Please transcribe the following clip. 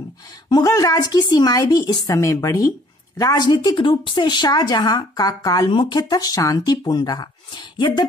मुगल राज की सीमाएं भी इस समय बढ़ी। राजनीतिक रूप से शाहजहां का काल मुख्यतः शांतिपूर्ण रहा। यद्यपि।